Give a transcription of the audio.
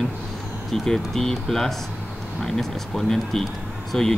3t plus minus exponent t. So you